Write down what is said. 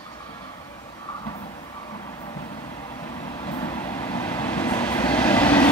(no speech)